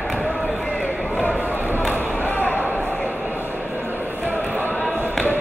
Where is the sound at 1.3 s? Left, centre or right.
Right.